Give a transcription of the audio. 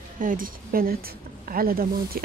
هادي بنات على ضمانتي.